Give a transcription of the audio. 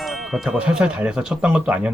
그렇다고 살살 달래서 쳤던 것도 아니었.